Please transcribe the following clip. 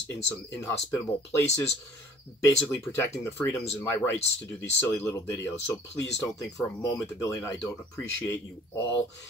In some inhospitable places, basically protecting the freedoms and my rights to do these silly little videos. So please don't think for a moment that Billy and I don't appreciate you all.